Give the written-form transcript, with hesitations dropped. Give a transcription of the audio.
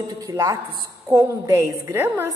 quilates com 10 gramas?